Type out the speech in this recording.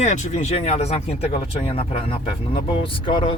Nie wiem, czy więzienia, ale zamkniętego leczenia na pewno. No bo skoro